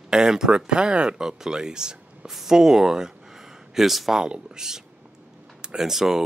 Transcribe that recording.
and prepared a place for his followers. And so